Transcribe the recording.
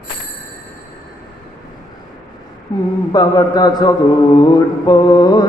भावार्था सोदून.